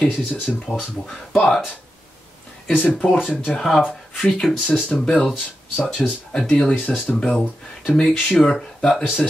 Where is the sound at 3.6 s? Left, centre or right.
Centre.